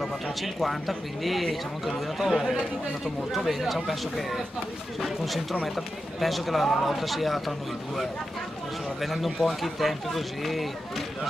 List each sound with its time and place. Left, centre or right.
0.0 s speech: centre